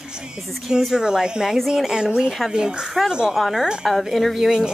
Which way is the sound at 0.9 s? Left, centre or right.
Right.